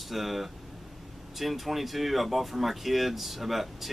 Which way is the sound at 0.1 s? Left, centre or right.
Centre.